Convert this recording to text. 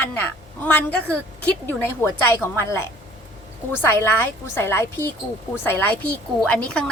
น่ะ มันก็คือคิดอยู่ในหัวใจของมันแหละ กูใส่ร้าย กูใส่ร้ายพี่กู กูใส่ร้ายพี่กู อันนี้ข้าง